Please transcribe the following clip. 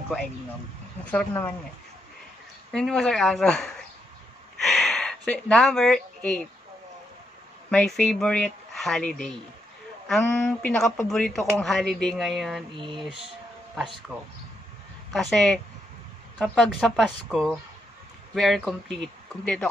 Ko eggnog. Ang sarap naman yan. Hindi mo sir aso. So, number 8. My favorite holiday. Ang pinakapaborito kong holiday ngayon is Pasko. Kasi kapag sa Pasko, we are complete. Kompleto.